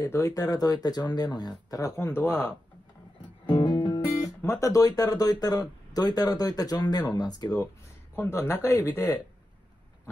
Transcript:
で、どいたらどいたジョン・レノンやったら、今度は、またどいたらどいたら、どいたらどいたジョン・レノンなんですけど、今度は中指で、